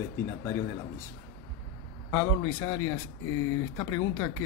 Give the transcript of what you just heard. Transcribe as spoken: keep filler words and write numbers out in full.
Destinatarios de la misma. Embajador Luis Arias, eh, esta pregunta que